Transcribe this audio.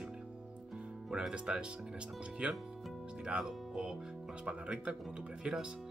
Una vez estás en esta posición, estirado o con la espalda recta, como tú prefieras,